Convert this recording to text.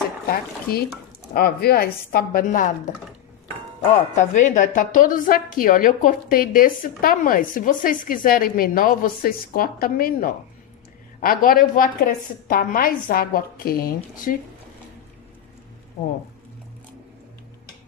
Tá aqui, ó, viu a estabanada? Ó, tá vendo? Aí tá todos aqui, olha, eu cortei desse tamanho. Se vocês quiserem menor, vocês cortam menor. Agora eu vou acrescentar mais água quente. Ó.